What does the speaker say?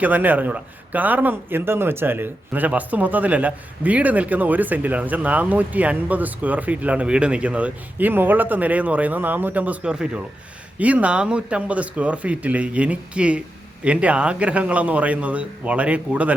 തന്നെ അറിഞ്ഞൂടാ. കാരണം എന്തെന്ന് വെച്ചാൽ വസ്തു മൊത്തത്തിലല്ല, വീട് നിൽക്കുന്ന ഒരു സെൻറ്റിലാണ്. വെച്ചാൽ 450 സ്ക്വയർ ഫീറ്റിലാണ് വീട് നിൽക്കുന്നത്. ഈ മുകളിലത്തെ നിലയെന്ന് പറയുന്നത് 450 സ്ക്വയർ ഫീറ്റേ ഉള്ളൂ. ഈ 450 സ്ക്വയർ ഫീറ്റിൽ എനിക്ക് എന്റെ ആഗ്രഹങ്ങളെന്ന് പറയുന്നത് വളരെ കൂടുതലാണ്.